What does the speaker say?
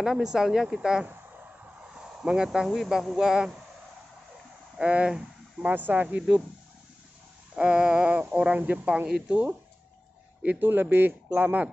Misalnya kita mengetahui bahwa masa hidup orang Jepang itu lebih lama.